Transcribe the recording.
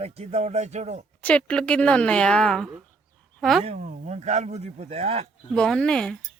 కింద ఉన్నాయి చూడు. చెట్లు కింద ఉన్నాయా? వంకాయలు ముదిరిపోతాయా? బాగున్నాయి.